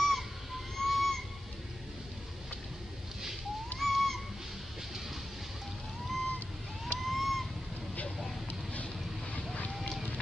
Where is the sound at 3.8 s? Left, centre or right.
Centre.